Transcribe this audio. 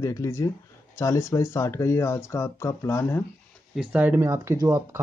देख लीजिए, 40 बाई 60 का ये आज का आपका प्लान है। इस साइड में आपके जो आप।